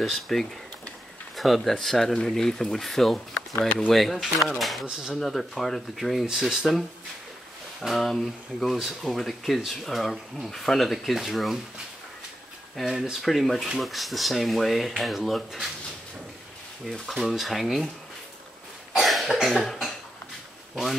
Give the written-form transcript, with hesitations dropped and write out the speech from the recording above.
This big tub that sat underneath and would fill right away. That's not all. This is another part of the drain system. It goes over the kids, or in front of the kids' room, and it's pretty much looks the same way it has looked. We have clothes hanging. And one.